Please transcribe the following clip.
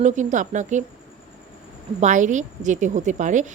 কিন্তু আপনাকে বাইরে যেতে হতে পারে।